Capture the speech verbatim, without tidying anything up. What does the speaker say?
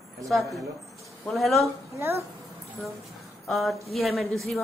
स्वाति बोलो hello hello hello. और ये है मेरी दूसरी।